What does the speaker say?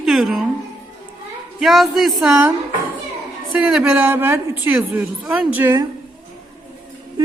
Diyorum. Yazdıysan seninle beraber 3'ü yazıyoruz. Önce.